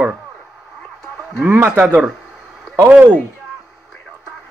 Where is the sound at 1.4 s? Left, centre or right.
Right.